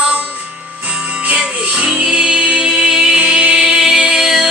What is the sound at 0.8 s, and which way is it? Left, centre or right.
Music, right.